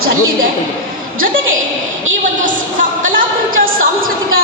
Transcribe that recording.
ಚೆಲ್ಲಿದೆ. ಜೊತೆಗೆ ಈ ಒಂದು ಕಲಾಕುಂಚ ಸಾಂಸ್ಕೃತಿಕ.